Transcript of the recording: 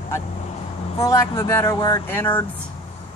For lack of a better word, innards.